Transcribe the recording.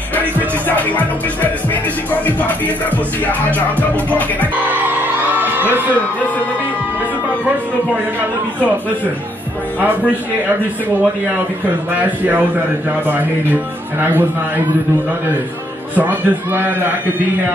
Now these bitches tell me my new bitch better Spanish, she call me Poppy. If that pussy a Hydra, I'm double parking. Listen, this is my personal part. You gotta let me talk. Listen, I appreciate every single one of y'all because last year I was at a job I hated and I was not able to do none of this. So I'm just glad that I could be here.